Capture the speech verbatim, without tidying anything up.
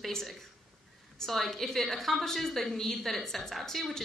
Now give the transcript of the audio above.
Basic. So like if it accomplishes the need that it sets out to, which